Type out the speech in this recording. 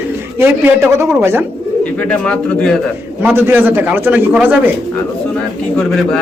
এই পেয়ারটা কত পড়বে ভাইজান? এই পেয়ারটা মাত্র 2000। মাত্র 2000 টাকা। আলোচনা কি করা যাবে? আলোচনা আর কি করবে রে ভাই।